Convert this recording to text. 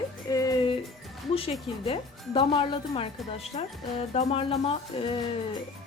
Bu şekilde damarladım arkadaşlar. Damarlama.